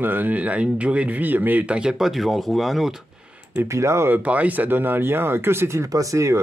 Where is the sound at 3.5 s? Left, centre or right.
Right.